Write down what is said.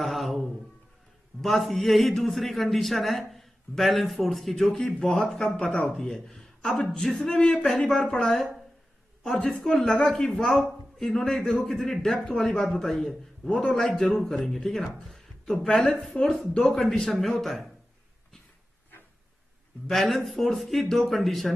रहा हो। बस यही दूसरी कंडीशन है बैलेंस फोर्स की, जो कि बहुत कम पता होती है। अब जिसने भी ये पहली बार पढ़ा है और जिसको लगा कि वाह इन्होंने देखो कितनी डेप्थ वाली बात बताई है, वो तो लाइक जरूर करेंगे, ठीक है ना। तो बैलेंस फोर्स दो कंडीशन में होता है, बैलेंस फोर्स की दो कंडीशन।